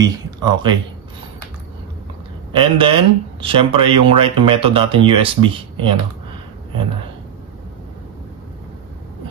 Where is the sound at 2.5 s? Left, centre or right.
Centre.